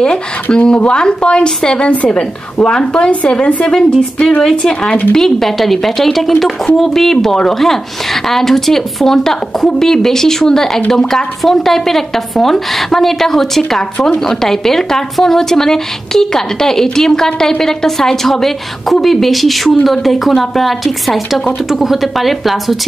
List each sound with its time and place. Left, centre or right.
0.0 s speech: left
4.4 s a woman's voice: centre